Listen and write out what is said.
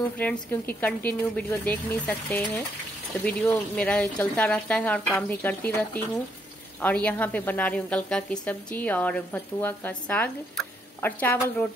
Friends, क्योंकि continue video देख नहीं सकते हैं, तो वीडियो मेरा चलता रहता है और काम भी करती रहती हूँ। और यहाँ पे बना रही हूँ गलका की सब्जी और भथुआ का साग और चावल रोटी।